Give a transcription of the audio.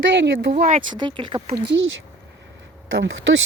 День відбувається декілька подій. Там хтось.